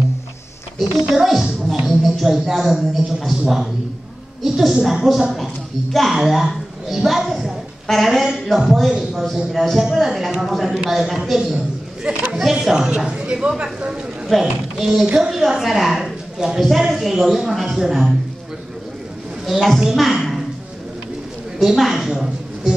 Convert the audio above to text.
De que esto no es un hecho aislado ni un hecho casual. Esto es una cosa planificada y vaya para ver los poderes concentrados. ¿Se acuerdan de la famosa tumba de Castelli? ¿No es cierto? Bueno, yo quiero aclarar que a pesar de que el gobierno nacional en la semana de mayo de